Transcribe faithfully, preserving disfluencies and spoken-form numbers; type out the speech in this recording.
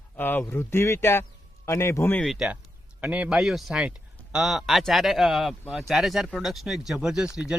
અ, વૃદ્ધિવિટા અને ભૂમિવિટા અને બાયો સાઠ, આ ચારે અ, ચારે ચાર પ્રોડક્ટ્સનું એક જબરજસ્ત રિઝલ્ટ.